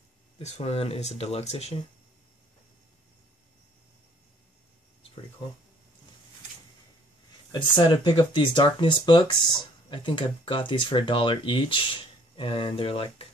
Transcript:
This one is a deluxe issue. It's pretty cool. I decided to pick up these Darkness books. I think I got these for $1 each, and they're like